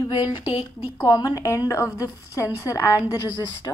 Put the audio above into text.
We will take the common end of the sensor and the resistor.